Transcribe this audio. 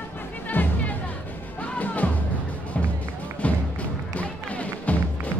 Pasito a la izquierda. ¡Vamos! Ahí está bien.